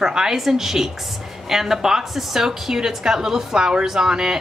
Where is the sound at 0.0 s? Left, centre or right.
Centre.